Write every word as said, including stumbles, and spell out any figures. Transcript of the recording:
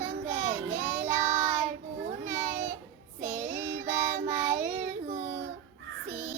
கயலாள் புனல் செல்வ மல்கு.